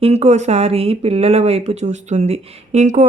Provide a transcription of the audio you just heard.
ఇంకోసారి పిల్లల వైపు చూస్తుంది. ఇంకో.